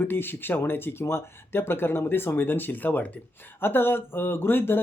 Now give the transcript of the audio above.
शिक्षा होण्याची किंवा त्या प्रकरणामध्ये संवेदनशीलता वाढते. आता गृहीत धरा.